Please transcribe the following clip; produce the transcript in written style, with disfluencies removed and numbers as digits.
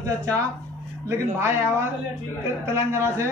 चाय, लेकिन भाई आवा तेलंगाना से।